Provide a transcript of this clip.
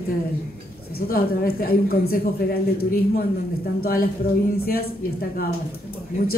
Nosotros a través de, hay un Consejo Federal de Turismo en donde están todas las provincias y está CABA. Muchos